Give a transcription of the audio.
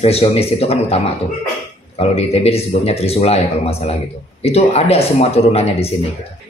Ekspresionis itu kan utama tuh. Kalau di ITB disebutnya Trisula ya kalau nggak salah gitu. Itu ada semua turunannya di sini gitu.